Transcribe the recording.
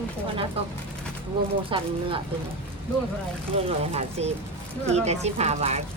เพราะนั้นก็โปรโมชั่นเนื้อตัวนี้ โลเท่าไหร่ โล150 ขีดละ15 บาท.